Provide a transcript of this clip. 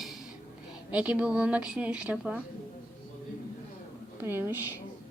Ekibi bulmak için 3 defa. Bu neymiş?